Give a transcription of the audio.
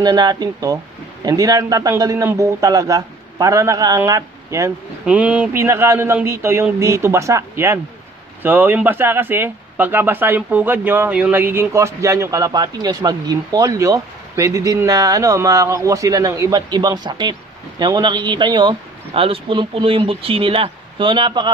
Na natin to. Hindi natin tatanggalin ng buo talaga para nakaangat. Yan. Yung pinaka ano lang dito, yung dito basa. Yan. So, yung basa kasi, pagkabasa yung pugad nyo, yung nagiging cause dyan, yung kalapati nyo is magiging polio. Pwede din na ano, makakakuha sila ng iba't ibang sakit. Yan kung nakikita nyo, halos punong-puno yung butchi nila. So, napaka